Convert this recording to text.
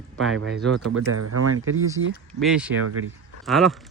ભાઈ ભાઈ, જો તો બધા હવે હવાણ કરીએ છીએ, બેસીએ હવે ઘડી. હાલો.